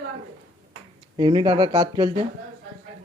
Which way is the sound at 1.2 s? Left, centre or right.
Centre.